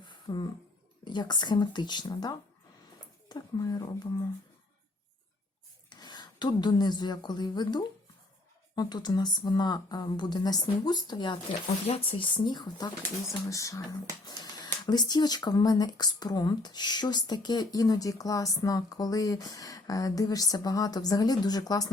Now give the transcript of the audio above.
Як схематично, да? Так ми і робимо. Тут донизу я коли веду, отут у нас вона буде на снігу стояти, от я цей сніг отак і залишаю. Листівочка в мене експромт, щось таке іноді класно, коли дивишся багато, взагалі дуже класно.